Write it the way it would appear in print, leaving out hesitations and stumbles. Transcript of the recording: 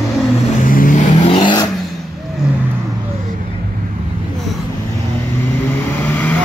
(no speech)